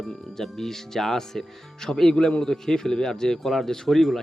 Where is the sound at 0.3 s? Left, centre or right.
Centre.